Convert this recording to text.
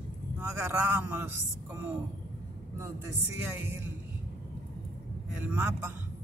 No agarrábamos como nos decía ahí el mapa.